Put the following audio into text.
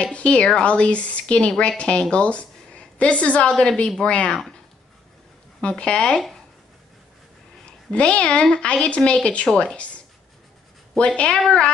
Here, all these skinny rectangles, this is all going to be brown. Okay? Then I get to make a choice. Whatever